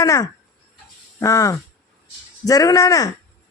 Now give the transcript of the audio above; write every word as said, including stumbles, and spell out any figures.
నాన్న, జరుగు నాన్న.